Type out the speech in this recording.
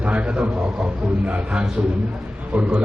ท้ายก็ต้องขอขอบคุณทางศูนย์คนคน